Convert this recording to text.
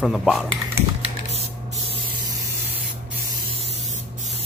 From the bottom.